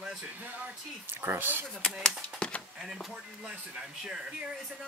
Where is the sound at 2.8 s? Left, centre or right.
Centre.